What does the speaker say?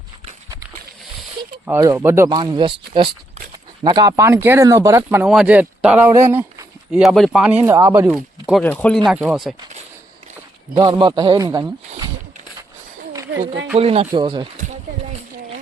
હાલો, બધો પાણી waste waste. નકા આ પાણી ક્યારે ન ભરત, પણ ઉहाँ જે તળાવ રહે ને એ આ બાજુ પાણી ને આ બાજુ કોકે ખોલી નાખ્યો હશે. દર બર તો હે નહીં કાંઈ, કોકે ખોલી નાખ્યો હશે.